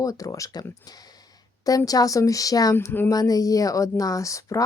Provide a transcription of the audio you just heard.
Потрошки. Тим часом ще у мене є одна справа.